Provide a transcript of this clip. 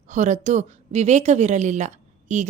ಹೊರತು ವಿವೇಕವಿರಲಿಲ್ಲ. ಈಗ.